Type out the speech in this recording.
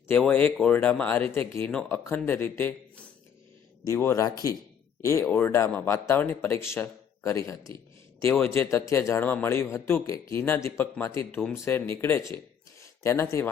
તેઓએ એક ઓરડામાં આ રીતે ઘીનો અખંડ રીતે દીવો રાખી એ ઓરડામાં વાતાવરણની પરીક્ષા કરી હતી. તેઓ જે તથ્ય જાણવા મળ્યું હતું કે ઘીના દીપકમાંથી ધૂમસેર નીકળે છે, તેનાથી.